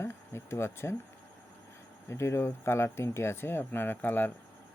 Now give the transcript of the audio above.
দেখতে পাচ্ছেন, এটিরও কালার তিনটি আছে, আপনারা কালার।